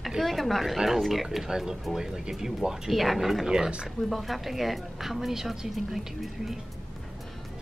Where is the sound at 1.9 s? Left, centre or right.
Centre.